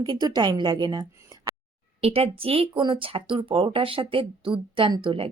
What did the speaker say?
কিন্তু টাইম লাগে না। এটা যে কোনো ছাতুর পরোটার সাথে দুর্দান্ত লাগে।